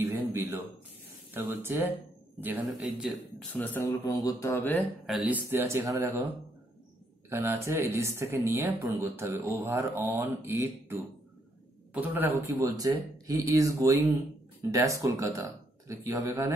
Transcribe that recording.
Given below. তা বলছে যেখানে এই যে শূন্যস্থানগুলো পূরণ করতে হবে, একটা লিস্ট দেওয়া আছে এখানে, দেখো এখানে আছে, এই লিস্ট থেকে নিয়ে পূরণ করতে হবে। Over, on, it, to. প্রথমটা দেখো কি বলছে, he is going dash Kolkata. তাহলে কি হবে এখানে?